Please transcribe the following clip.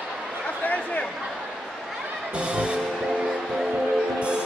10.